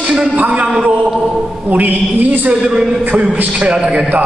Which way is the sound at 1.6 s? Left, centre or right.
Right.